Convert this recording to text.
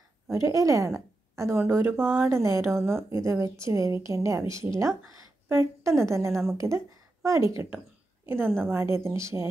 ഒരു ഇലയാണ്. അതുകൊണ്ട് ഒരുപാട് നേരമൊന്നും ഇത് വെച്ച് വേവിക്കേണ്ട ആവശ്യമില്ല. പെട്ടെന്ന് തന്നെ നമുക്കിത് വാടിക്കിട്ടും. ഇതൊന്ന് വാടിയതിന് ശേഷം.